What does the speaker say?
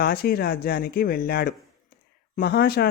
కాశీరాజ్యానికి వెళ్ళాడు.